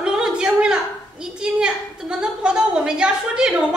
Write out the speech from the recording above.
龙龙结婚了，你今天怎么能跑到我们家说这种话？